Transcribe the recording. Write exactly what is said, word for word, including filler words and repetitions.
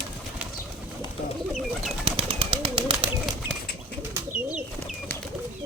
Ito.